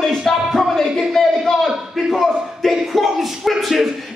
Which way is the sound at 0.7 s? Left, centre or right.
Centre.